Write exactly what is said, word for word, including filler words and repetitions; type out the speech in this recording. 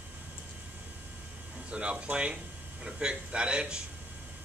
So now plane, I'm gonna pick that edge.